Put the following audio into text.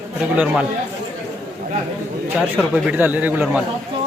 Regular माल 400 रुपये beat झाले regular माल.